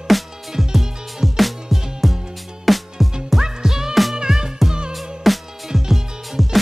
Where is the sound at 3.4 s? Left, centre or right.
Centre.